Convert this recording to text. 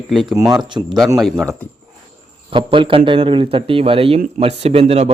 ലേക്ക് മാർച്ചും ധർണയും നടത്തി. കപ്പൽ കണ്ടെയ്നറുകളിൽ തട്ടി വലയും മത്സ്യബന്ധന.